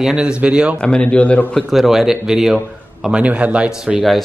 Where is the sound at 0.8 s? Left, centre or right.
Left.